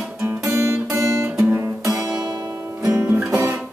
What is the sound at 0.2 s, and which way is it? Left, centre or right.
Music, right.